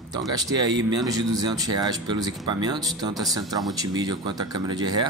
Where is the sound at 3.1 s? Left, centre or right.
Centre.